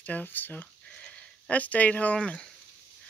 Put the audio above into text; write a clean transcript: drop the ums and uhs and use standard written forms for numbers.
Stuff. So I stayed home and